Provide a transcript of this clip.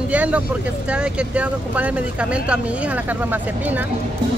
Porque sabe que tengo que ocupar el medicamento a mi hija, la carbamazepina.